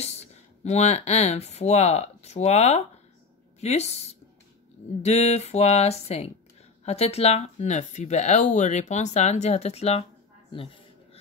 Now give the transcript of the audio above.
Moins 1 fois 3 plus 2 fois 5 هتطلع 9. يبقى أول réponse عندي هتطلع 9.